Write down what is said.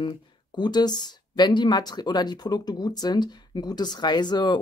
Gutes, wenn die Materialien oder die Produkte gut sind, ein gutes Reise-